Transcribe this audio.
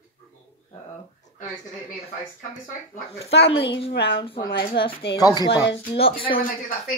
Uh-oh. Oh, he's going to hit me in the face. Come this way. Like families round for my birthday. That's why there's lots of. You know when they do that thing?